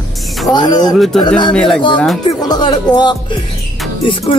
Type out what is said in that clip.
ওগুলো তোর জন্য মেয়ে লাগবে না। তুই কথা স্কুল।